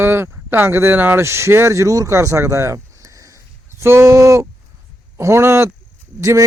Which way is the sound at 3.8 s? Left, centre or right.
Right.